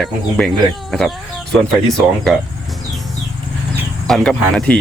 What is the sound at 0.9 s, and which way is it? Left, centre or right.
Chicken, centre.